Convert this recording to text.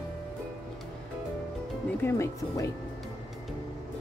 Maybe I make them wait.